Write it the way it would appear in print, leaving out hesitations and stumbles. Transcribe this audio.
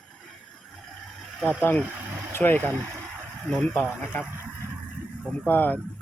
ก็ต้องช่วยกัน หนุนต่อนะครับ ผมก็